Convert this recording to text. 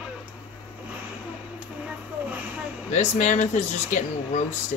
This mammoth is just getting roasted.